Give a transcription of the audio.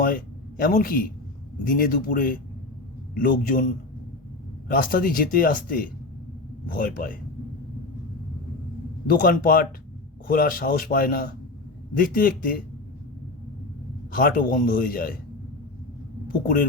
এমনকি দিনে দুপুরে লোকজন রাস্তা দিয়ে যেতে আসতে ভয় পায়। দোকানপাট খোলার সাহস পায় না। দেখতে দেখতে হাটও বন্ধ হয়ে যায়। পুকুরের।